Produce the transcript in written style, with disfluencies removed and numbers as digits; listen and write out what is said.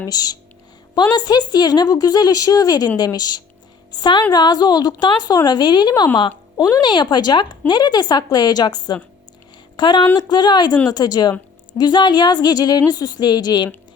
Bana ses yerine bu güzel ışığı verin demiş. Sen razı olduktan sonra verelim ama onu ne yapacak, nerede saklayacaksın? Karanlıkları aydınlatacağım. Güzel yaz gecelerini süsleyeceğim.